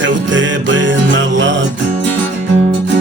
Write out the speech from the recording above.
У тебе на лад.